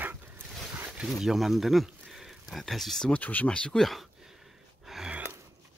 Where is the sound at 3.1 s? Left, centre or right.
Left; by 4.3 s centre.